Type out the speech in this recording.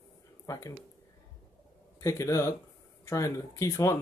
If I can pick it up. Keeps wanting